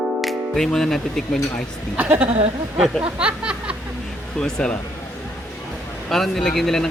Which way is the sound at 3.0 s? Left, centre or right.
Centre.